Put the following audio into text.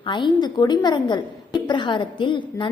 5 கொடிமரங்கள். பிரகாரத்தில்.